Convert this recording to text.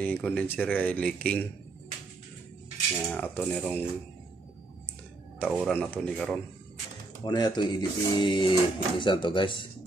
Condenser ay leaking. Ya, ato ni rong tauran ato ni karon. Una atong ilisan to, guys.